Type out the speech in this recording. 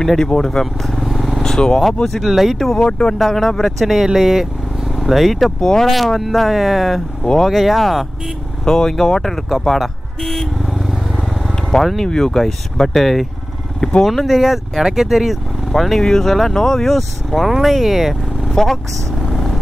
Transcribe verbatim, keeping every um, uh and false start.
பின்னாடி போகணும் fame. So ஆப்போசிட்டில் லைட்டு போட்டு வந்துட்டாங்கன்னா பிரச்சனையே இல்லையே. லைட்டை போட வந்தாங்க ஓகையா. ஸோ இங்கே ஹோட்டல் இருக்கா பாடா பழனி வியூ கைஸ். பட்டு இப்போ ஒன்றும் தெரியாது, எனக்கே தெரியுது பழனி வியூஸ் எல்லாம் no views, only Fox.